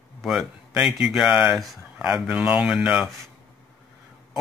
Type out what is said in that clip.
But thank you guys. I've been long enough.